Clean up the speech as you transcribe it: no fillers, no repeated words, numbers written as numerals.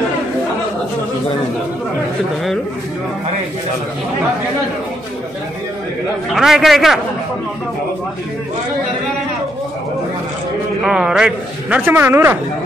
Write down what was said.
అన్నా ఇక్కడ ఇక్కడ రైట్ నరసింహ నూరా.